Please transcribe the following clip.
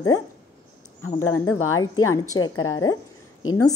அவங்கள வந்து வாழ்த்தி அனுப்பிச்சி வைக்கிறாரு. இன்னும்.